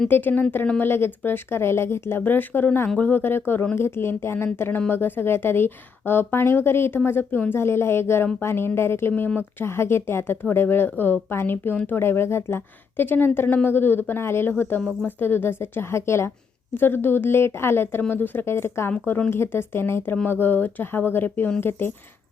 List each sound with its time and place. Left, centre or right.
0.1 s a woman's voice: left
9.6 s a woman's voice: left
18.9 s a woman's voice: left